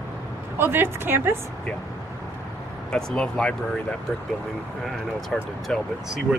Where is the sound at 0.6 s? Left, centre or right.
Right.